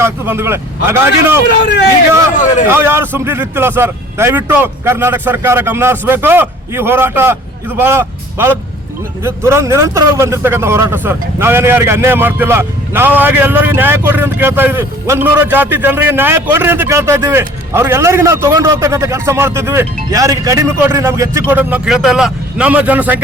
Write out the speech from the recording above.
ಆಗ್ತದೆ ಬಂಧುಗಳೇ. ಹಾಗಾಗಿ ನಾವು ಈಗ ನಾವು ಯಾರು ಸುಮ್ಮನೆ ನಿಂತಿಲ್ಲ ಸರ್. ದಯವಿಟ್ಟು ಕರ್ನಾಟಕ ಸರ್ಕಾರ ಗಮನ ಹರಿಸಬೇಕು. ಈ ಹೋರಾಟ ಇದು ಬಹಳ ಬಹಳ ನಿರಂತರವಾಗಿ ಬಂದಿರತಕ್ಕಂಥ ಹೋರಾಟ ಸರ್. ನಾವೇನು ಯಾರಿಗೆ ಅನ್ಯಾಯ ಮಾಡ್ತಿಲ್ಲ. ನಾವು ಹಾಗೆ ಎಲ್ಲರಿಗೂ ನ್ಯಾಯ ಕೊಡ್ರಿ ಅಂತ ಕೇಳ್ತಾ ಇದ್ವಿ. 100 ಜಾತಿ ಜನರಿಗೆ ನ್ಯಾಯ ಕೊಡ್ರಿ ಅಂತ ಕೇಳ್ತಾ ಇದ್ದೀವಿ. ಅವ್ರಿಗೆಲ್ಲರಿಗೂ ನಾವು ತಗೊಂಡು ಹೋಗ್ತಕ್ಕಂಥ ಕೆಲಸ ಮಾಡ್ತಿದ್ವಿ. ಯಾರಿಗೆ ಕಡಿಮೆ ಕೊಡ್ರಿ, ನಮ್ಗೆ ಹೆಚ್ಚು ಕೊಡ್ರಿ ಅಂತ ನಾವು ಕೇಳ್ತಾ ಇಲ್ಲ. ನಮ್ಮ ಜನಸಂಖ್ಯೆ.